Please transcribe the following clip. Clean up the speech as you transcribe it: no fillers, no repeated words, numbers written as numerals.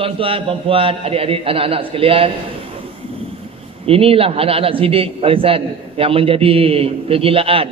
Tuan-tuan, puan-puan, adik-adik, anak-anak sekalian, inilah anak-anak sidik barisan yang menjadi kegilaan.